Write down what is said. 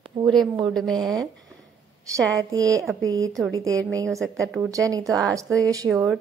पूरे मूड में है। शायद ये अभी थोड़ी देर में ही हो सकता है टूट जाए, नहीं तो आज तो ये श्योर।